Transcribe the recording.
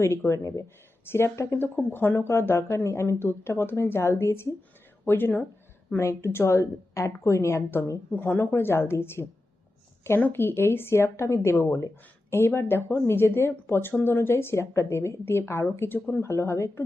তৈরি করে নেবে। সিরাপটা কিন্তু খুব ঘন করার দরকার নেই। আমি দুধটা প্রথমে জাল দিয়েছি, ওই জন্য মানে একটু জল অ্যাড করিনি, একদমই ঘন করে জাল দিয়েছি, কেন কি এই সিরাপটা আমি দেবো বলে। এইবার দেখো নিজেদের পছন্দ অনুযায়ী সিরাপটা দেবে, দিয়ে আরও কিছুক্ষণ ভালোভাবে একটু।